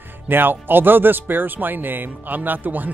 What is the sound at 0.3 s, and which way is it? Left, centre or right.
Speech, right.